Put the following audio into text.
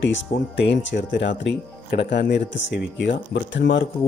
Teaspoon തേൻ ചേർത്ത് രാത്രി കിടക്കാൻ നേരത്ത് സേവിക്കുക. വൃദ്ധന്മാർക്ക്